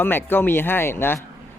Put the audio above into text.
แม็กก็มีให้นะ